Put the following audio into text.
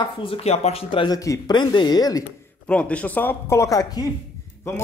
Parafuso aqui, a parte de trás aqui, prender ele. Pronto, deixa eu só colocar aqui. Vamos.